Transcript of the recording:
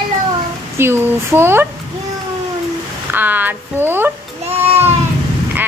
Q for R for.